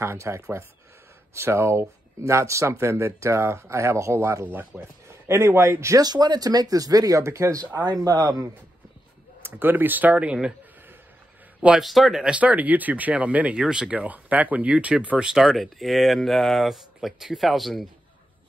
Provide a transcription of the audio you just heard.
Contact with. So not something that I have a whole lot of luck with. Anyway, just wanted to make this video because I'm going to be starting... Well, I started a YouTube channel many years ago, back when YouTube first started in like 2000.